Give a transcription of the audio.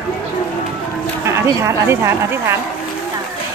อ่ะอธิษฐาน อธิษฐาน อธิษฐาน